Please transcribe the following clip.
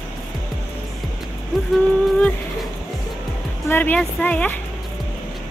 Luar biasa ya.